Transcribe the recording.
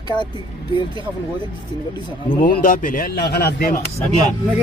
Akkanatti beeltii hafun goota jirti nu gadhiisa. Numa hundaa beele allaa kalaas deema. Nagayaan.